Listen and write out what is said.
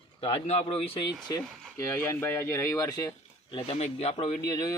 તો આજનો આપણો વિષય એ જ છે કે અયાનભાઈ આજે રવિવાર છે, એટલે તમે આપણો વિડીયો જોયો.